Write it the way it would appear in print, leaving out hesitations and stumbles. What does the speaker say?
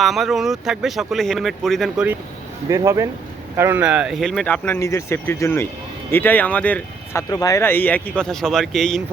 আমার অনুরোধ থাকবে সকলে হেলমেট পরিধান করে বের হবেন, কারণ হেলমেট আপনার নিজের সেফটির জন্যই। এটাই আমাদের ছাত্র ভাইয়েরা এই একই কথা সবারকে এই।